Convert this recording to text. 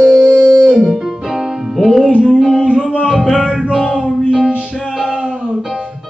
Bonjour, je m'appelle Jean-Michel.